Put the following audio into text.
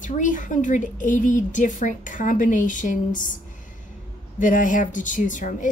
380 different combinations that I have to choose from.